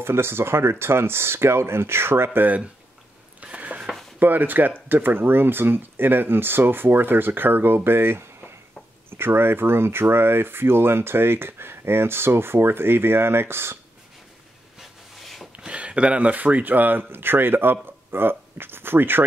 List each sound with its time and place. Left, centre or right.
0.0 s speech: right
2.4 s speech: right
3.3 s a sound: right
4.2 s speech: right
14.8 s a sound: centre
15.5 s speech: right